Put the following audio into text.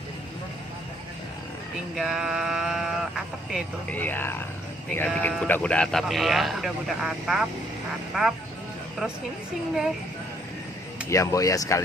Tinggal atap ya itu. Iya, tinggal bikin kuda-kuda atapnya ya. Kuda-kuda atap, terus finishing deh. Ya, Mbok ya sekali.